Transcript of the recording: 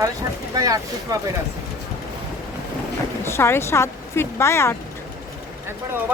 7.5 feet by 8 fit মাপের আছে। 7.5 feet by 8। একবারে।